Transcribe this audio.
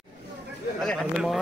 ಒಂದು.